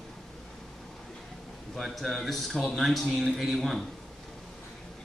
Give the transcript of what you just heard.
But this is called 1981.